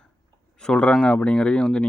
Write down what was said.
சொல்கிறாங்க அப்படிங்கிறதையும் வந்து.